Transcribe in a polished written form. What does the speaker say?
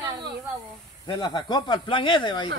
Se la sacó para el plan ese, va.